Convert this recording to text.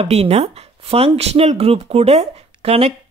அப்படின்னா functional group கூட connect.